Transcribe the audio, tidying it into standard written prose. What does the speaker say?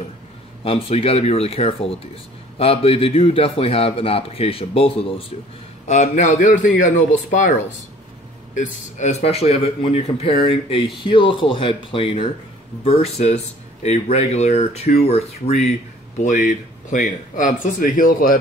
So you got to be really careful with these. But they do definitely have an application. Both of those do. Now, the other thing you got to know about spirals is especially when you're comparing a helical head planer versus a regular 2 or 3 blade planer. So this is a helical head.